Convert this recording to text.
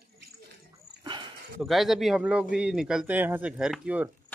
तो गाइस अभी हम लोग भी निकलते हैं यहाँ से घर की ओर।